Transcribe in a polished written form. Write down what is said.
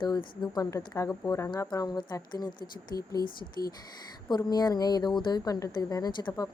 இது பண்ணுறதுக்காக போகிறாங்க. அப்புறம் அவங்க தடுத்து நிறுத்தி, சித்தி ப்ளீஸ் சித்தி பொறுமையாக இருங்க, ஏதோ உதவி பண்ணுறதுக்கு தானே சித்தப்பா.